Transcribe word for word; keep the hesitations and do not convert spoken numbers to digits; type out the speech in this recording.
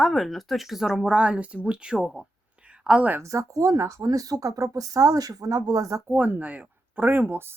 Правильно, з точки зору моральності будь-чого. Але в законах вони, сука, прописали, щоб вона була законною. Примус.